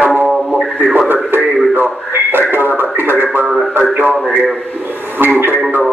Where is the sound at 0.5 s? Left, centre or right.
Right.